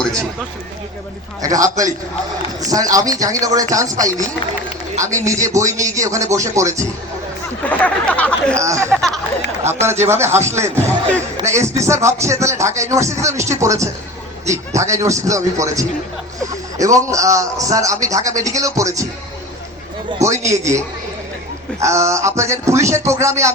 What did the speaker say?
পড়েছি। একটা হাততালি। স্যার, আমি জাহাঙ্গীরনগরে চান্স পাইনি, আমি নিজে বই নিয়ে গিয়ে ওখানে বসে পড়েছি। আপনারা যেভাবে হাসলেন না, এসপি স্যার ভাবছে তাহলে ঢাকা ইউনিভার্সিটিতে নিশ্চয়ই পড়েছে। জি, ঢাকা ইউনিভার্সিটিতে আমি পড়েছি এবং স্যার আমি ঢাকা মেডিকেলেও পড়েছি বই নিয়ে গিয়ে। আপনাদের পুলিশের প্রোগ্রামে।